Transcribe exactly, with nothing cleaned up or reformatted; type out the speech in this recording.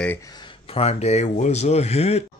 Prime Day was a hit.